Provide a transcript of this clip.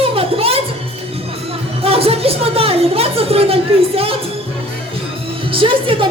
20. А, вже пішло далі. 23 050. Щось я там.